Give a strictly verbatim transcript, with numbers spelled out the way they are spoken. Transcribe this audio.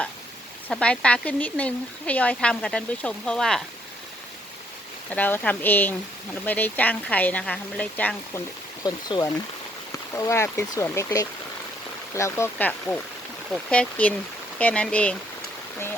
สบายตาขึ้นนิดนึงทยอยทำกับท่านผู้ชม เพราะว่า เราทำเองเราไม่ได้จ้างใครนะคะ ไม่ได้จ้างคนคนสวน เพราะว่าเป็นสวนเล็กๆ เราก็กะปลูกปลูกแค่กินแค่นั้นเอง นี่